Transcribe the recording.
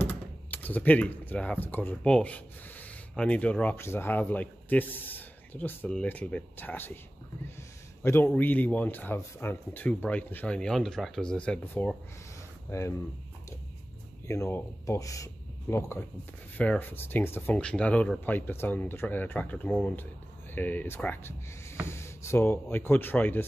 So it's a pity that I have to cut it, but any of the other options I have, like this, they're just a little bit tatty. I don't really want to have anything too bright and shiny on the tractor, as I said before. You know, but look, I prefer for things to function. That other pipe that's on the tractor at the moment is cracked. So I could try this.